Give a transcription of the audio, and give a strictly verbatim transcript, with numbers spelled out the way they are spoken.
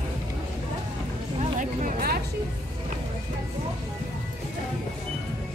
I like her. Actually.